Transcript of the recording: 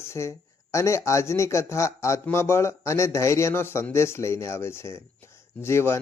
છે અને આજની કથા આત્મબળ અને ધૈર્યનો સંદેશ લઈને આવે છે. જીવન.